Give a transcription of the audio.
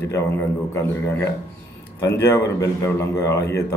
அவங்க அங்கே உட்காந்துருக்காங்க. தஞ்சாவூர் பெல்ட்டில் உள்ளவங்க அழகிய.